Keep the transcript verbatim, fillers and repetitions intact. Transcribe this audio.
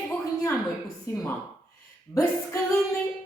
Вогнями усіма. Без калини.